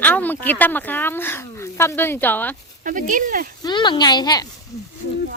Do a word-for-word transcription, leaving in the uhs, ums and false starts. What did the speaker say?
เอ้าเมื่อกี้ตำมะขาม ทำตัวนี้จ่อวะ เอาไปกินเลย อืมมันไงแท้